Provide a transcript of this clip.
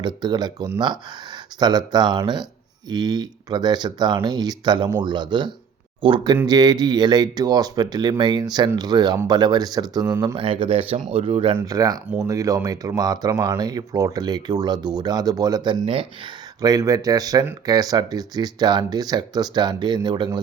അടുത്ത് കിടക്കുന്ന സ്ഥലത്താണ്, ഈ പ്രദേശത്താണ് ഈ സ്ഥലമുള്ളത്. Kurukkanchery elite hospital main centre അമ്പല പരിസരത്ത് നിന്നും ഏകദേശം ഒരു 2.5-3 കിലോമീറ്റർ മാത്രമാണ് ഈ പ്ലോട്ടിലേക്കുള്ള ദൂരം. അതുപോലെ തന്നെ railway station, KSRTC stand, sector stand എന്നിവിടങ്ങളിൽ.